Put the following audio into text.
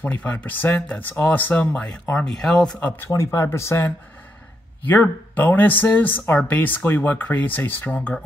25%. That's awesome. My army health up 25%. Your bonuses are basically what creates a stronger